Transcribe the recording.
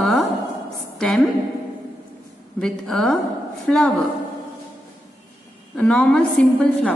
A stem with a flower. A normal simple flower.